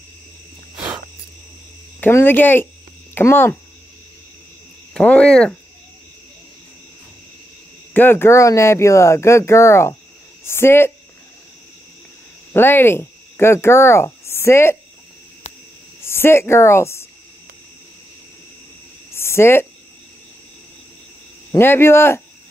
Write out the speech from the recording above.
Come to the gate. Come on. Come over here. Good girl, Nebula. Good girl. Sit. Lady. Good girl. Sit. Sit, girls. Sit. Nebula.